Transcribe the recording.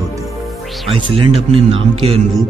होती। आइसलैंड अपने नाम के अनुरूप।